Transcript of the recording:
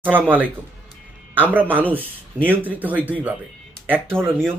আসসালামু আলাইকুম। আমরা মানুষ নিয়ন্ত্রিত হই দুইভাবে। একটা হলো।